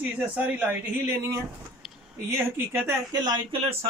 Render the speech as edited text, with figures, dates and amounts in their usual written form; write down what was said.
चीज़ है, सारी लाइट ही लेनी है। ये हकीकत है कि लाइट कलर।